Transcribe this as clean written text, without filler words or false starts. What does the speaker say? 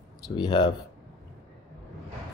So we have